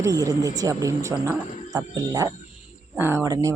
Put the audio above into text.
இருந்துச்சு அப்படின்னு சொன்னால் தப்பில்லை. உடனே.